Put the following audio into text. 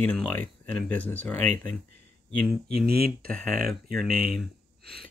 In life and in business or anything, you need to have your name.